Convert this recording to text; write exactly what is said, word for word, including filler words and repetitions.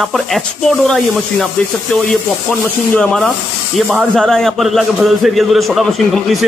यहाँ पर एक्सपोर्ट हो रहा है ये मशीन, आप देख सकते हो। ये पॉपकॉर्न मशीन जो है हमारा ये बाहर जा रहा है यहाँ पर अल्लाह के फजल से real soda machine company से।